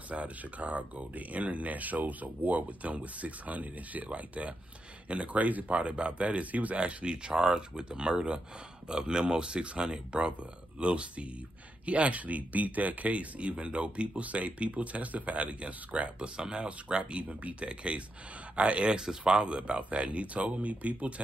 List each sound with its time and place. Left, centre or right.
0.1 s speech: right
5.8 s speech: right
6.8 s speech: right
16.3 s speech: right